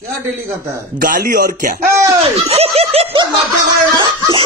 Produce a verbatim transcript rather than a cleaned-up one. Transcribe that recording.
क्या डेली खाता है? गाली और क्या। লজ্জা করে না?